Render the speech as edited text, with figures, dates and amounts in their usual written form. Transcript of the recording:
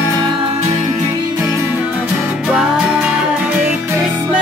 I'm dreaming of a white Christmas.